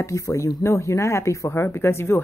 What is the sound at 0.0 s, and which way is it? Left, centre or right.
Speech, left.